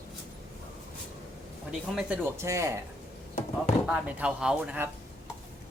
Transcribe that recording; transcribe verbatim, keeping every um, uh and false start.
พอดีเขาไม่สะดวกแช่ เพราะเป็นบ้านเป็นทาวน์เฮาส์นะครับ